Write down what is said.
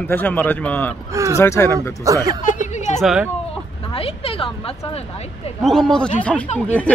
다시 한 번 말하지만 2살 차이 납니다. 2살. 아니, 그게 2살? 아니고 나이대가 안 맞잖아요. 나이대가. 뭐가 안 맞아, 지금 30대인데.